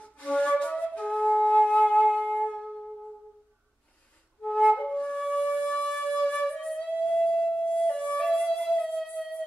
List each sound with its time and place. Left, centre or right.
0.0 s flute: left
2.0 s wind instrument: centre
2.3 s music: left
4.7 s flute: left
5.3 s music: left
5.9 s flute: centre
6.4 s music: centre
8.3 s music: centre